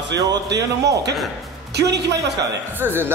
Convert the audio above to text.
すよっていうのも結構急に決まりますからね。そうですね。